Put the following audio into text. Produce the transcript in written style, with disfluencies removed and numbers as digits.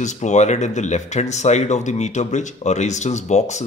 Is provided in the left hand side of the meter bridge. A resistance box